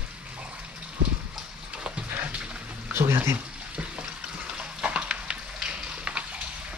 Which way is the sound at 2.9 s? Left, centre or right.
Right.